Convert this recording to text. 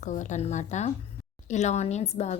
కోవాలన్నమాట. ఇలా ఆనియన్స్ బాగా.